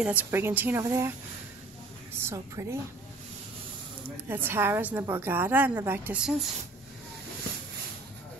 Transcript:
That's Brigantine over there. So pretty. That's Harrah's and the Borgata in the back distance.